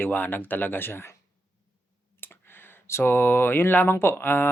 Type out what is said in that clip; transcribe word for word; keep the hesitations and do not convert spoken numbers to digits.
Maliwanag talaga siya. So, yun lamang po. Ah,